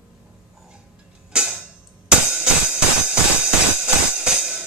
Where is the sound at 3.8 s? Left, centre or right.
Centre.